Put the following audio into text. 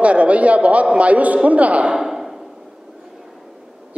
का रवैया बहुत मायूस कुन रहा।